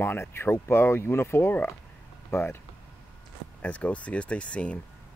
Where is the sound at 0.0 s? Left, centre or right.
Left.